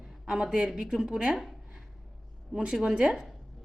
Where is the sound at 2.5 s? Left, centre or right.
Right.